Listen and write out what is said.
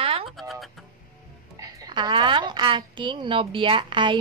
Ang aking nobya ay